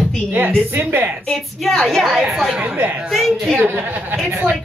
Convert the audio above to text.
themed. Yeah, Sinbad. It's like Sinbad. Thank you. It's like.